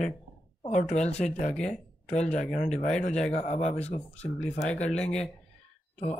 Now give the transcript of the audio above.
और 12 से जाके 12 जाके उन्हें डिवाइड हो जाएगा। अब आप इसको सिंप्लीफाई कर लेंगे तो।